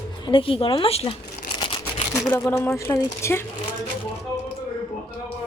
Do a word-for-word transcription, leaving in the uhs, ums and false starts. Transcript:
এটা কি গরম মশলা? গুঁড়া গরম মশলা দিচ্ছে।